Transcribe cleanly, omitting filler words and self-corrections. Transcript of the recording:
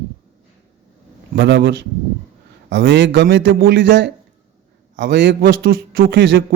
બરાબર? હવે એ ગમે તે બોલી જાય. હવે એક વસ્તુ ચોખ્ખી છે.